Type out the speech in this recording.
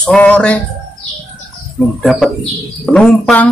Sore belum dapat penumpang.